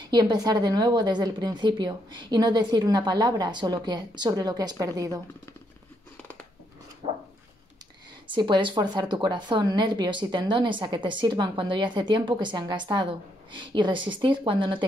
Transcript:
Y empezar de nuevo desde el principio y no decir una palabra sobre lo que has perdido. Si puedes forzar tu corazón, nervios y tendones a que te sirvan cuando ya hace tiempo que se han gastado, y resistir cuando no te